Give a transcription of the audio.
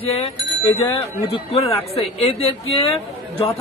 এই যে মজুত করে রাখছে, এদেরকে যথা।